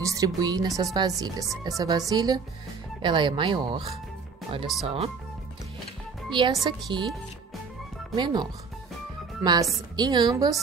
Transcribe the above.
Distribuir nessas vasilhas. Essa vasilha, ela é maior, olha só. E essa aqui, menor. Mas em ambas